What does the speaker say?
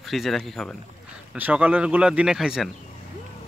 ফ্রিজে রাখি খাবেন। সকালের গুলা দিনে খাইছেন?